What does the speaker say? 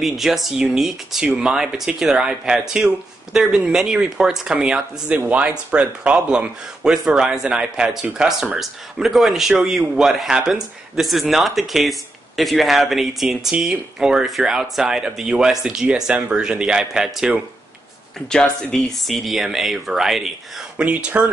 Be just unique to my particular iPad 2, but there have been many reports coming out this is a widespread problem with Verizon iPad 2 customers. I'm going to go ahead and show you what happens. This is not the case if you have an AT&T or if you're outside of the US, the GSM version of the iPad 2, just the CDMA variety. When you turn